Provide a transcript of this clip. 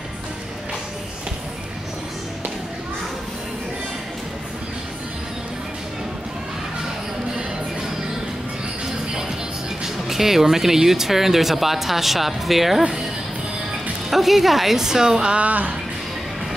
Okay, we're making a U-turn. There's a Bata shop there. Okay, guys, so.